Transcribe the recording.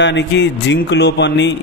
Zinc లోపాన్ని.